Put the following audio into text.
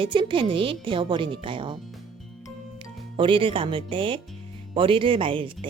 찐팬이 되어버리니까요. 머리를 감을 때, 머리를 말릴 때,